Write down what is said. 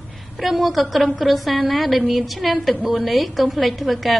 ឬមួយក៏ក្រុមគ្រួសារណាដែលមានឆ្នាំទាំង4នេះកុំភ្លេចធ្វើការ។